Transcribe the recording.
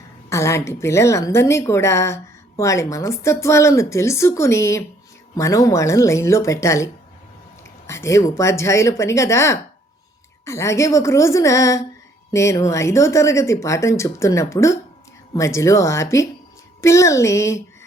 అలాంటి పిల్లలందరినీ కూడా వాళ్ళ మనస్తత్వాలను తెలుసుకుని మనం వాళ్ళని లైన్లో పెట్టాలి. అదే ఉపాధ్యాయుల పని కదా. అలాగే ఒక రోజున నేను 5వ తరగతి పాఠం చెప్తున్నప్పుడు మధ్యలో ఆపి పిల్లల్ని